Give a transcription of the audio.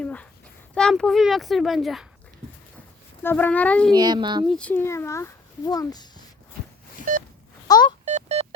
To wam powiem, jak coś będzie. Dobra, na razie Nie ma. Nic nie ma. Włącz. O!